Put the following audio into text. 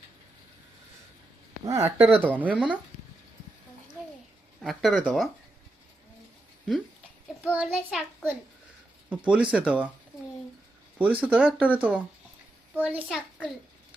Actor అవుతావా నువ్వేమన్నా? Actor అవుతావా? Police uncle. నువ్వు పోలీస్ అవుతావా? పోలీస్ అవుతావా, యాక్టర్ అవుతావా? Police uncle.